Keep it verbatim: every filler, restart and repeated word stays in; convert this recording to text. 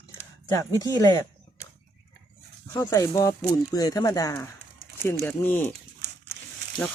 จากวิธีแรก เข้าใส่บ่อปูนเปื่อยธรรมดาเช่นแบบนี้